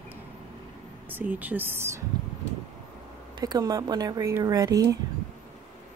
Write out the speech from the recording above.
So you just pick them up whenever you're ready.